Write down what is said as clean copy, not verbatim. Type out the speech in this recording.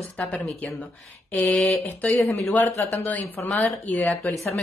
Está permitiendo. Estoy desde mi lugar tratando de informar y de actualizarme.